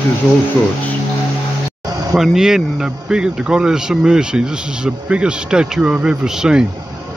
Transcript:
There's all sorts. Kuan Yin, the goddess of mercy. This is the biggest statue I've ever seen.